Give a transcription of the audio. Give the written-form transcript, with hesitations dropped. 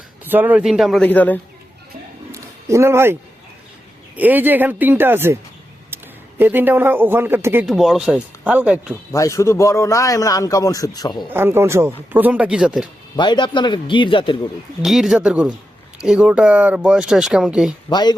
তো চলেন ওই তিনটা আমরা দেখি তাহলে। ইনাল ভাই, এই যে এখানে তিনটা আছে, এই তিনটা মনে হয় ওখানকার থেকে একটু বড় সাইজ, হালকা একটু। ভাই শুধু বড় না, এমনি আনকমন সহ। আনকমন সহ। প্রথমটা কি জাতের? ভাই এটা আপনার গির জাতের গরু। গির জাতের গরু। এই গরুটার বয়স টয়স কেমন কি? ভাই?